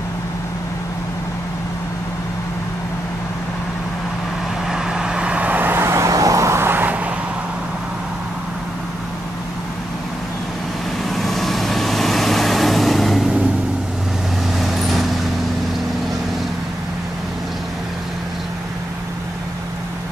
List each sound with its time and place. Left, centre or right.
4.6 s vehicle: centre; by 7.0 s right
11.1 s vehicle: centre
14.6 s vehicle: centre